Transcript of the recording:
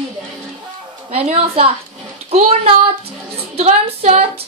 Men uansett, god natt, drøm søtt.